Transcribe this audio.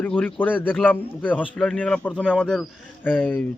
ঘুরি করে দেখলাম, ওকে হসপিটালে নিয়ে গেলাম। প্রথমে আমাদের এই,